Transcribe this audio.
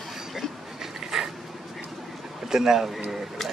ទៅណាវា?